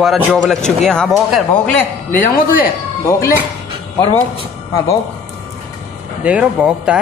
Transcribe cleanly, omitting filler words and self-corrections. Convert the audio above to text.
दोबारा जॉब लग चुकी है। हाँ भौंक है, भौंक ले, ले जाऊंगा तुझे, भौंक ले और भौंक, हाँ भौंक, देख रहे हो भौंकता है।